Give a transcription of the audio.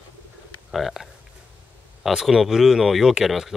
はい。あそこのブルーの容器ありますけど、